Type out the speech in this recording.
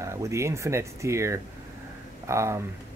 With the infinite tier,